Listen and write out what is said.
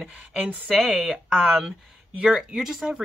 And say, you're just everything.